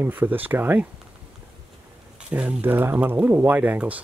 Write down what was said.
For this guy, and I'm on a little wide angle, so